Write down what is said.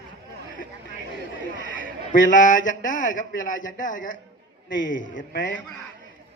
เวลายังได้ครับ เวลายังได้ครับ นี่เห็นไหม